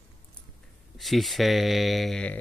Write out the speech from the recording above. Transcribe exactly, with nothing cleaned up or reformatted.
Si se